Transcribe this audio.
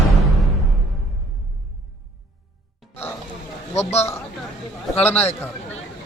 ಒಬ್ಬ ಖಳನಾಯಕ.